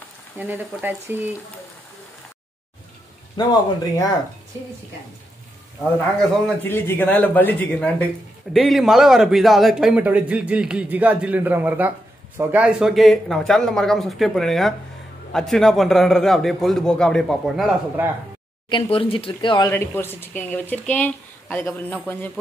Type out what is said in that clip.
எண்ணெயில் போட்டாச்சு. என்னம்மா பண்ணுறீங்க? Chilli chicken. அது நாங்கள் சொன்ன சில்லி சிக்கனா இல்லை பல்லி சிக்கனான்ட்டு. டெய்லி மழை வர பெய்தா அதான் கிளைமேட் அப்படியே ஜில் ஜில் ஜில் ஜிகா ஜில்லுன்ற மாதிரி தான். So guys okay, நம்ம சேனலை மறக்காமல் சப்ஸ்கிரைப் பண்ணிடுங்க. அச்சு என்ன பண்ணுறான்றதை அப்படியே பொழுதுபோக்காக அப்படியே பார்ப்போம். என்னடா சொல்கிறேன்? சிக்கன் பொரிஞ்சிட்டு இருக்கு. ஆல்ரெடி பொரிச்ச சிக்கன் இங்கே வச்சுருக்கேன். அதுக்கப்புறம் இன்னும் கொஞ்சம்.